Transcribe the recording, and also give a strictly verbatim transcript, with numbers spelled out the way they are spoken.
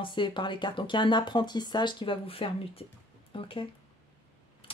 Par les cartes. Donc il y a un apprentissage qui va vous faire muter. Ok.